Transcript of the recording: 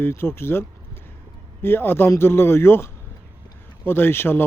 Çok güzel. Bir adamcılığı yok. O da inşallah.